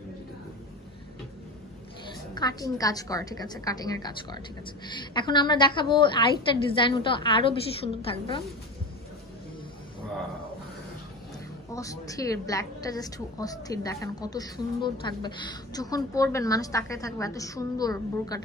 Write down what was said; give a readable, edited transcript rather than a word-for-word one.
Cutting কাজ করা, ঠিক আছে, কাটিং এর কাজ করা, ঠিক আছে। এখন আমরা দেখাবো আরেকটা ডিজাইন, ওটা আরো বেশি সুন্দর থাকবে। অস্থির, ব্ল্যাকটা জাস্ট অস্থির। দেখেন কত সুন্দর থাকবে, যখন পরবেন মানুষ তাকায় থাকবে, এত সুন্দর বোরকাটা।